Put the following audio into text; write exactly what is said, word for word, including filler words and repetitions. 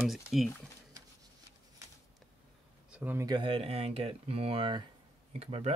E. So let me go ahead and get more ink on my brush.